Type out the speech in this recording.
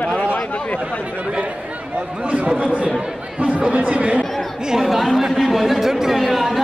पुष्पगुच्छ। पुष्पगुच्छ में और दान में भी भोजन।